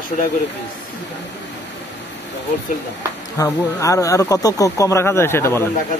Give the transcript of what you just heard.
500 টাকা করে piece, wholesale দাম। হ্যাঁ, আর কত কম রাখা যায় সেটা বলেন। রাখা।